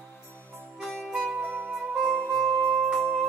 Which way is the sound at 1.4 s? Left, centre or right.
Right.